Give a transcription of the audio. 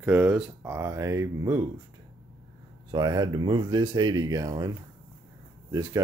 Because I moved. So I had to move this 80 gallon. This guy.